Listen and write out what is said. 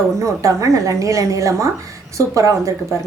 ஒன்றும் ஒட்டாமல் நல்லா நீள நீளமாக சூப்பராக வந்திருக்கு பாருங்கள்.